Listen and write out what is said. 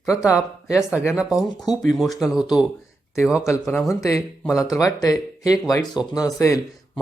प्रताप या सगळ्यांना पाहून खूप इमोशनल होतो. तेव्हा कल्पना म्हणते, मला तर वाटतंय हे एक वाईट स्वप्न असेल.